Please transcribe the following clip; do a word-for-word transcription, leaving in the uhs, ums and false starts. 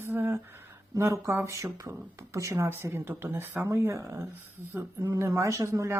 На рукав, щоб починався він, тобто не з самої, не майже з нуля.